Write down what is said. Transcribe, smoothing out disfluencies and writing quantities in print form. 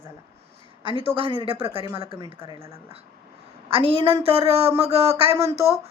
झाला आणि तो घाणेरड्या प्रकारे मला कमेंट करायला लागला. आणि नंतर मग काय म्हणतो?